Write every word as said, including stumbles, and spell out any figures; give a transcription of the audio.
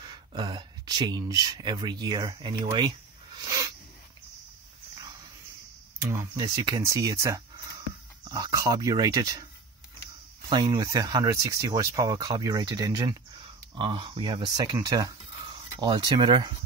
uh, change every year anyway. Well, as you can see, it's a, a carbureted plane with a hundred sixty horsepower carbureted engine. Uh, we have a second uh, altimeter.